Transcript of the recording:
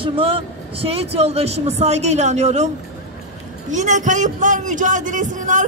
Şehit yoldaşımı saygıyla anıyorum. Yine kayıplar mücadelesinin